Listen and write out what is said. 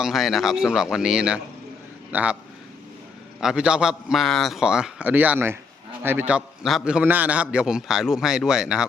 องให้นะครับสำหรับวันนี้นะครับ พี่จ๊อบครับมาขออนุญาตหน่อย ให้พี่จ๊อบนะครับเข้ามาหน้านะครับ เดี๋ยวผมถ่ายรูปให้ด้วยนะครับ